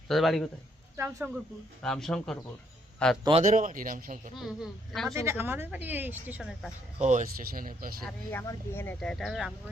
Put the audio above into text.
তোদের বাড়ি কোথায়? রামশঙ্করপুর। রামশঙ্করপুর। আর তোমাদেরও বাড়ি রামশঙ্করপুর? আমাদের বাড়ি এই স্টেশনের পাশে। ও, স্টেশনের পাশে। আর এই আমার বিয়ে এটা আমার।